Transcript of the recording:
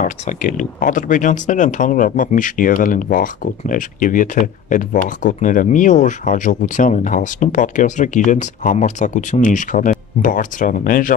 հարձակելու։ Ադրբեջանցիները ընդհանուր առմամբ միշտ եղել են վախկոտներ, եւ եթե այդ վախկոտները մի օր հաջողության են հասնում, պատկերացրեք իրենց համարձակությունը ինչքան է բարձրանում։ Այն